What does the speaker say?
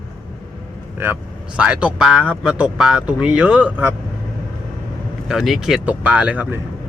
นะครับสายตกปลาครับมาตกปลาตรงนี้เยอะครับ แถวนี้เขตตกปลาเลยครับเนี่ย